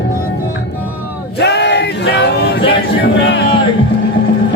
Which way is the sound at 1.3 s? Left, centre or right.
Left.